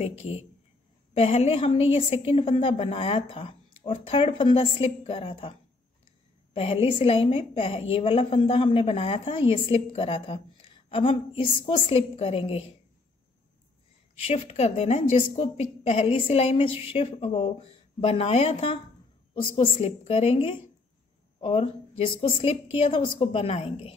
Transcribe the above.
देखिए पहले हमने ये सेकंड फंदा बनाया था और थर्ड फंदा स्लिप करा था। पहली सिलाई में ये वाला फंदा हमने बनाया था, ये स्लिप करा था। अब हम इसको स्लिप करेंगे, शिफ्ट कर देना है। जिसको पहली सिलाई में शिफ्ट वो बनाया था उसको स्लिप करेंगे और जिसको स्लिप किया था उसको बनाएंगे।